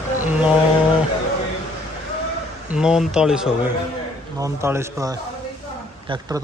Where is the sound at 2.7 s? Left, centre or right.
Centre.